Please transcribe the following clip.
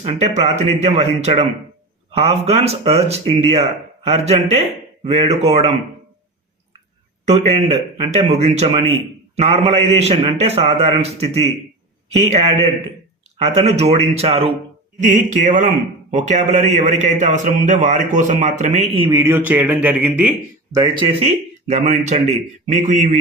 అంటే ప్రాతినిధ్యం వహించడం. ఆఫ్ఘన్స్ urge India, urge అంటే వేడుకోవడం. టు ఎండ్ అంటే ముగించమని. నార్మలైజేషన్ అంటే సాధారణ స్థితి. He added, అతను జోడించారు. ఇది కేవలం వొకాబులరీ ఎవరికైతే అవసరం ఉందో వారి కోసం మాత్రమే ఈ వీడియో చేయడం జరిగింది. దయచేసి గమనించండి. మీకు ఈ